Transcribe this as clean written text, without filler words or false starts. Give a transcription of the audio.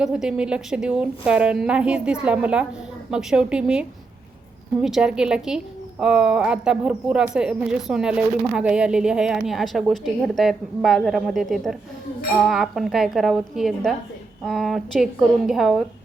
होते मी लक्ष देऊन, कारण नाहीच दिसला मला. मग शेवटी मी विचार केला की आता भरपूर असं म्हणजे सोन्याला एवढी महागाई आलेली आहे आणि अशा गोष्टी घडत आहेत बाजारामध्ये, ते तर आपण काय करावं की एकदा चेक करून घ्यावं.